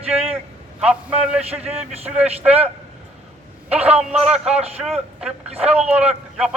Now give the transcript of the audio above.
Katmerleşeceği bir süreçte bu zamlara karşı tepkisel olarak.